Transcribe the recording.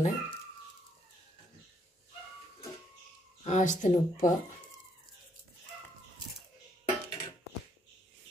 ആവശ്യത്തിന് ഉപ്പ്.